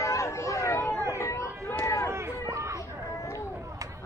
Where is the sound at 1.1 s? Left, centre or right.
Left.